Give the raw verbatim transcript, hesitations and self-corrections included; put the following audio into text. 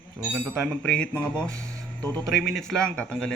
So ganito tayo mag-preheat mga boss. two to three minutes lang, tatanggalin.